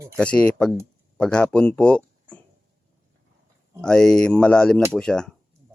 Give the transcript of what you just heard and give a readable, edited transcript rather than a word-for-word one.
Kasi paghapon po ay malalim na po siya.